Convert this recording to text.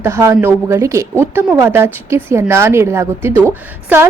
ನೋವುಗಳಿಗೆ ಉತ್ತಮವಾದ ಚಿಕಿತ್ಸೆಯನ್ನ ನೀಡಲಾಗುತ್ತಿದ್ದು.